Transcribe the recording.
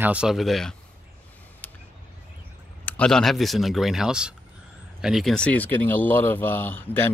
House over there. I don't have this in a greenhouse, and you can see it's getting a lot of damage.